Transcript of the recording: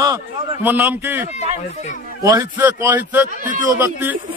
তোমার নাম কি? ওয়াহিদ শেখ। ওয়াহিদ শেখ তৃতীয় ব্যক্তি।